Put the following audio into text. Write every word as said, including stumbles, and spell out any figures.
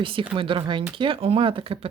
Всіх, мої дорогенькі, у мене таке.